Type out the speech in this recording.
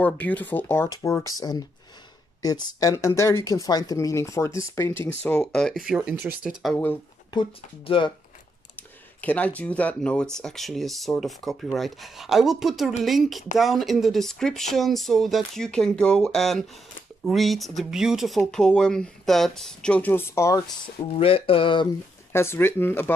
Beautiful artworks, and there you can find the meaning for this painting. So if you're interested, I will put the, can I do that? No, it's actually a sort of copyright. I will put the link down in the description so that you can go and read the beautiful poem that JoJo's Arts has written about.